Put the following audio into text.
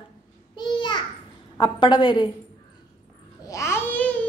അപ്പടെ പേര്?